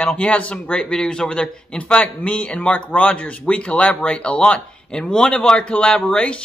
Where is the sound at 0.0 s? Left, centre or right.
Left.